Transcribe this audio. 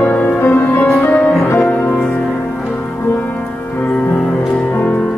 (no speech)